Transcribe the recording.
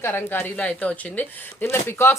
కలంకారీలో అయితే వచ్చింది. నిన్న పికాక్స్.